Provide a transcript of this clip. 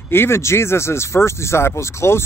Even Jesus' first disciples, close